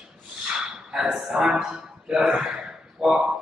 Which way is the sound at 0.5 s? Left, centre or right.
Right.